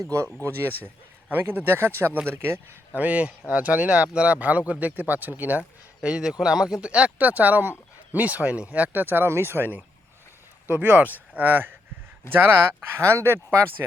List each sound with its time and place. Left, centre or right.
0.0 s speech: right
0.4 s speech: right
1.3 s speech: right
2.9 s speech: centre
6.1 s speech: centre; by 13.4 s right